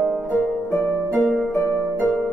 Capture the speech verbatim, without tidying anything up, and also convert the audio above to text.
(no speech)